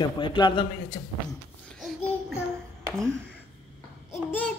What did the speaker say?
చెప్పు, ఎట్లా ఆడదాం చెప్పు. ఇది.